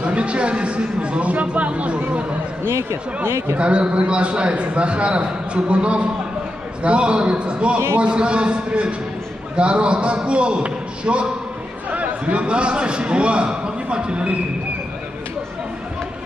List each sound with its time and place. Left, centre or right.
0.0 s speech: right
3.5 s a man's voice: right